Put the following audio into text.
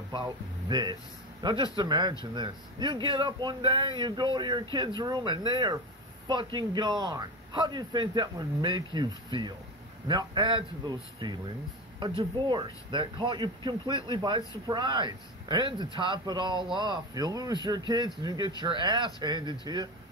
About this. Now just imagine this. You get up one day, you go to your kids' room, and they are fucking gone. How do you think that would make you feel? Now add to those feelings a divorce that caught you completely by surprise. And to top it all off, you lose your kids and you get your ass handed to you.